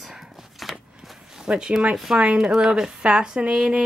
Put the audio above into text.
which you might find a little bit fascinating.